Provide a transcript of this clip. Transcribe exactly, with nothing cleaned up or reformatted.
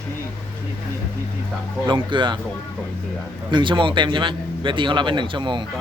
ที่ที่ที่ที่ที่สามโคก ลงเกลือ ลงลงเกลือ หนึ่งชั่วโมงเต็มใช่ไหมเวทีของเราเป็นหนึ่งชั่วโมง